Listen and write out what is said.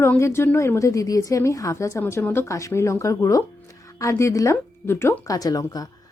রঙের জন্য এর মধ্যে দিয়ে দিয়েছি আমি হাফ চা চামচের মতো কাশ্মীরি লঙ্কার গুঁড়ো, আর দিয়ে দিলাম দুটো কাঁচা লঙ্কা।